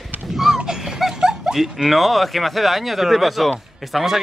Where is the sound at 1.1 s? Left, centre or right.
Right.